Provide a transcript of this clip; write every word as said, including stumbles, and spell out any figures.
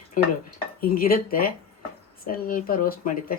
ನೋಡು, ಹಿಂಗಿರುತ್ತೆ. ಸ್ವಲ್ಪ ರೋಸ್ಟ್ ಮಾಡಿದ.